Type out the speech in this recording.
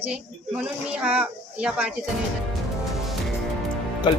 म्हणून मी या पार्टीचं नियोजन.